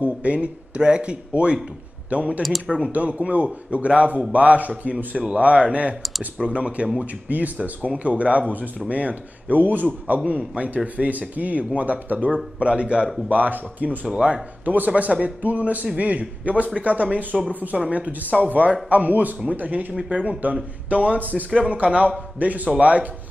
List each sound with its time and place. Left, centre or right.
0.0 s speech: right
7.2 s speech: right
10.2 s speech: right
12.5 s speech: right
13.3 s speech: right
14.1 s speech: right
14.6 s speech: right
17.7 s speech: right